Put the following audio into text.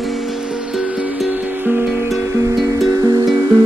(no speech)